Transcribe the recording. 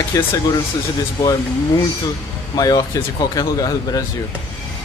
Aqui a segurança de Lisboa é muito maior que a de qualquer lugar do Brasil.